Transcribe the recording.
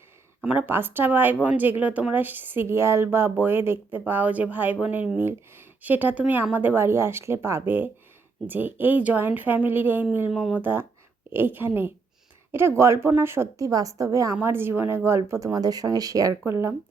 আমরা পাঁচটা ভাই বোন, যেগুলো তোমরা সিরিয়াল বা বইয়ে দেখতে পাও যে ভাই বোনের মিল, সেটা তুমি আমাদের বাড়ি আসলে পাবে, যে এই জয়েন্ট ফ্যামিলির এই মিল মমতা এইখানে। এটা গল্প না, সত্যি বাস্তবে আমার জীবনের গল্প তোমাদের সঙ্গে শেয়ার করলাম।